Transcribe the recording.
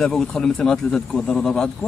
دابا ودخلوا مثلا غير ثلاثة د كوادر ولا أربعة د.